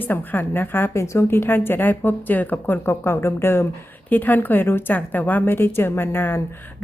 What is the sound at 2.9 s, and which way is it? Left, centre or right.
Speech, left.